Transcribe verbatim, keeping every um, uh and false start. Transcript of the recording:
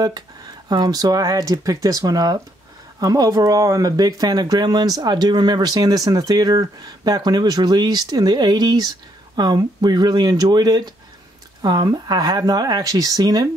Um, so I had to pick this one up. Um, overall, I'm a big fan of Gremlins. I do remember seeing this in the theater back when it was released in the eighties. Um, we really enjoyed it. Um, I have not actually seen it.